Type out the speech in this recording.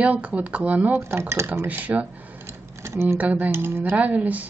Белка, вот Колонок, там кто там еще. Мне никогда они не нравились.